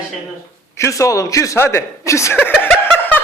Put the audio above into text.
Küs oğlum küs hadi. Küs.